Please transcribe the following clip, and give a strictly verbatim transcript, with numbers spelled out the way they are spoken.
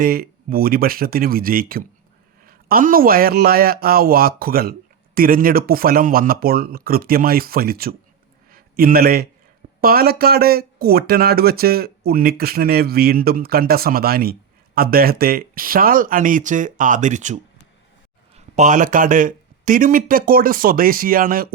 ഭൂരിപക്ഷത്തിന് വിജയിക്കും. അന്ന് വൈറലായ ആ വാക്കുകൾ തിരഞ്ഞെടുപ്പ് ഫലം വന്നപ്പോൾ കൃത്യമായി ഫലിച്ചു. ഇന്നലെ പാലക്കാട് കൂറ്റനാട് വെച്ച് ഉണ്ണികൃഷ്ണനെ വീണ്ടും കണ്ട സമദാനി അദ്ദേഹത്തെ ഷാൾ അണിയിച്ച് ആദരിച്ചു. പാലക്കാട് തിരുമിറ്റക്കോട് സ്വദേശിയാണ്.